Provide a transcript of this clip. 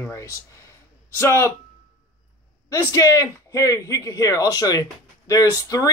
Race. So, this game, here, I'll show you. There's three.